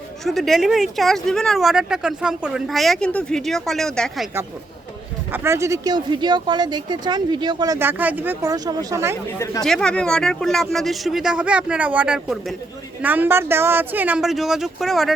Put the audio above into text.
শুধু delivery charge দিবেন আর অর্ডারটা কনফার্ম করবেন। ভাইয়া কিন্তু ভিডিও কলেও দেখায় কাপড়। আপনারা যদি কেউ ভিডিও কলে দেখতে চান, ভিডিও কলে দেখায় দিবে, কোনো সমস্যা নাই। যেভাবে অর্ডার করলে আপনাদের সুবিধা হবে আপনারা অর্ডার করবেন। নাম্বার দেওয়া আছে, এই নাম্বারে যোগাযোগ করে অর্ডার।